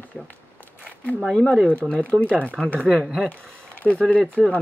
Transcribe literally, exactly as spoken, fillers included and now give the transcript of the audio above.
ですよ。まあ今で言うとネットみたいな感覚だよね。で、それで通販。